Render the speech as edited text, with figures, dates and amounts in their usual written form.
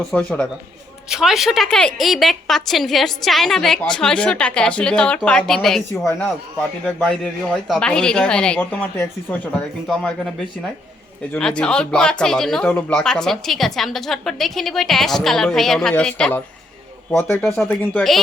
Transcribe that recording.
600 টাকা। 600 টাকায় এই ব্যাগ পাচ্ছেন viewers, China bag 600 টাকায়। আসলে তো আবার পার্টি ব্যাগ। বাংলাদেশি হয় না, পার্টি ব্যাগ বাইরেরই হয়। তারপরে এটা এখন বর্তমান ট্যাক্সি 600 টাকা, কিন্তু আমার এখানে বেশি নাই, এই জন্য দিয়েছি ব্ল্যাক কালার। এটা হলো ব্ল্যাক কালার। ঠিক আছে, আমরা ঝটপট দেখে নিব। এটা অ্যাশ কালার ভাইয়ার হাতের, এটা প্রত্যেকটার সাথে কিন্তু একটা।